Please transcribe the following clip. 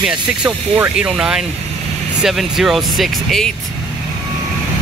Me at 604-809-7068.